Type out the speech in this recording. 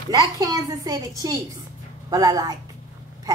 Not Kansas City Chiefs, but I like.